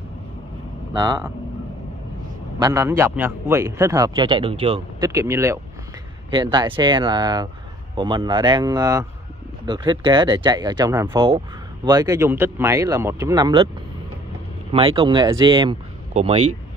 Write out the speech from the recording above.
Đó. Bánh rắn dọc nha quý vị, thích hợp cho chạy đường trường, tiết kiệm nhiên liệu. Hiện tại xe là của mình là đang được thiết kế để chạy ở trong thành phố với cái dung tích máy là 1.5 lít, máy công nghệ GM của Mỹ.